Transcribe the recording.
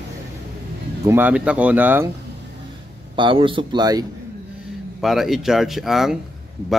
Gumamit ako ng power supply para i-charge ang